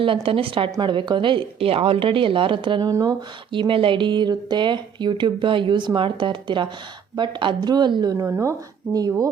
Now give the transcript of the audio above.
ಅಂತಲೇ ಸ್ಟಾರ್ಟ್ ಮಾಡಬೇಕು. ಅಂದರೆ ಆಲ್ರೆಡಿ ಎಲ್ಲರ ಹತ್ರನೂ ಇಮೇಲ್ ಐಡಿ ಇರುತ್ತೆ, ಯೂಟ್ಯೂಬ್ ಯೂಸ್ ಮಾಡ್ತಾ ಇರ್ತೀರ. ಬಟ್ ಅದರಲ್ಲೂ ನೀವು.